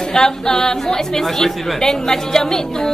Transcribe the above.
More expensive than Masjid Jamek to.